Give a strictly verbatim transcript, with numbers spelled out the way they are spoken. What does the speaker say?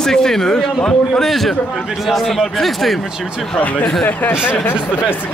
sixteen, is it? What age are you? It'll be the last time I'll be sixteen. With you too, probably. This is the best.